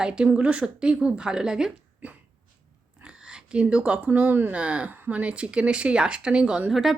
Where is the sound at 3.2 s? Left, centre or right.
Centre; by 4.5 s right.